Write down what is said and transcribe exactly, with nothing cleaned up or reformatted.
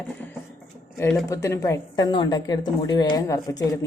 എളുപ്പത്തിനും പെട്ടെന്ന് ഉണ്ടാക്കിയെടുത്ത് മുടി വേഗം കറുപ്പിച്ച് തരും.